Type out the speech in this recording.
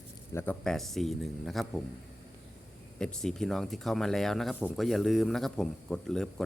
แล้วก็ 841 นะครับผม FC พี่น้องที่เข้ามาแล้วนะครับผมก็อย่าลืมนะครับผมกด love กด